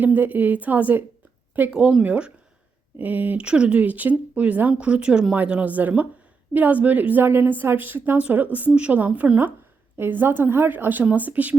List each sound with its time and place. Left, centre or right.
0.0 s a woman's voice: right
1.7 s speech: centre
3.0 s a woman's voice: right
3.4 s a woman's voice: centre